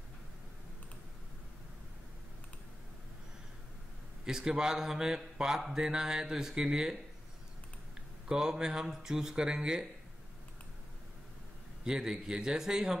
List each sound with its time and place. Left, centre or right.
4.2 s speech: centre
8.3 s speech: centre
11.8 s speech: centre